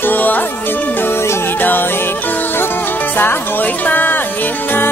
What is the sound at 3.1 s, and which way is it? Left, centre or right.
Speech, left.